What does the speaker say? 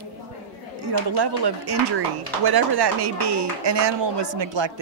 You know, the level of injury, whatever that may be, an animal was neglected.